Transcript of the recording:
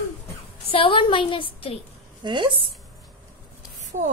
7 minus 3 is 4.